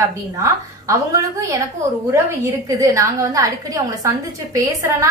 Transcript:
அப்படின்னா அவங்களுக்கும் எனக்கும் ஒரு உறவு இருக்குது, நாங்க வந்து அடிக்கடி அவங்கள சந்திச்சு பேசுறனால.